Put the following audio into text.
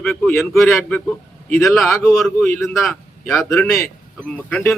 Enquiry ಆಗಬೇಕು. ಇದೆಲ್ಲ ಆಗುವವರೆಗೂ ಇಲ್ಲಿಂದ ಯಾವ ಧರಣಿ ಕಂಟಿನ್ಯೂ.